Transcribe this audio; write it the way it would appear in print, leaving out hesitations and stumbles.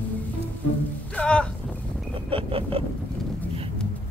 Da!